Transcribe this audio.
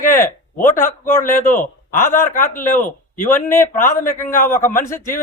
అలాగే ఓటు హక్కు కూడా లేదు, ఆధార్ కార్డులు లేవు. ఇవన్నీ ప్రాథమికంగా ఒక మనిషి.